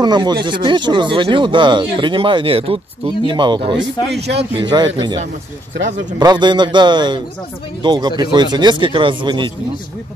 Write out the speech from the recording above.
Диспетчеру звоню, да, принимаю. Нет, тут нема вопросов. И приезжают Приезжают меня. Сразу же. Правда, иногда долго приходится несколько раз звонить.